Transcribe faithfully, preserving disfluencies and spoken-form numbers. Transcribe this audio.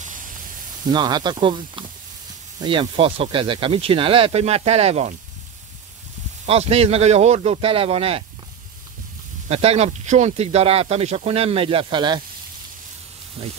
Na, hát akkor ilyen faszok ezek. Hát mit csinál? Lehet, hogy már tele van. Azt nézd meg, hogy a hordó tele van-e. Mert tegnap csontig daráltam, és akkor nem megy lefele. Na, itt.